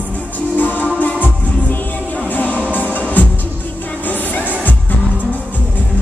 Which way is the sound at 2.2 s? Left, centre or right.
Left.